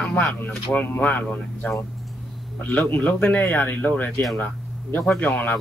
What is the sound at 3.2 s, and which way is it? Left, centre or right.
Speech, left.